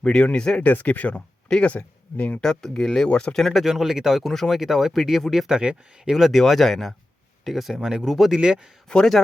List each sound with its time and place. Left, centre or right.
0.0 s speech: centre
0.6 s speech: left
2.4 s speech: centre
3.1 s speech: centre
3.3 s speech: centre
3.7 s speech: centre
4.3 s speech: centre
5.5 s speech: centre
6.1 s speech: centre
6.4 s speech: centre
8.4 s speech: centre
9.2 s speech: centre